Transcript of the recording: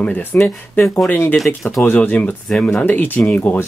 目ですね。で、これに出てきた登場人物全部なんで、1250。